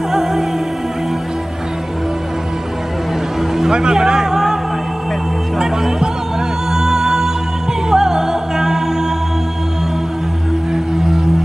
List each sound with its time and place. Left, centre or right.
0.1 s music: centre
3.3 s vehicle: centre
3.7 s music: right
5.6 s music: centre
10.7 s music: centre